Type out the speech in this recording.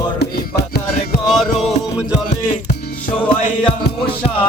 বড়ই পাতার গরম জলে শোয়াইয়া মশা।